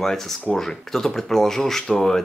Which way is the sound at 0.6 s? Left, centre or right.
Centre.